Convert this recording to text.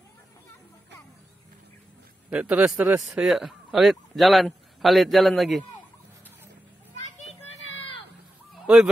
Terus, terus, ya. Halid, jalan. Halid, jalan lagi. Woi.